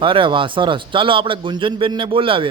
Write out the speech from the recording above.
અરે વાહ, સરસ. ચાલો આપણે ગુંજનબેનને બોલાવીએ.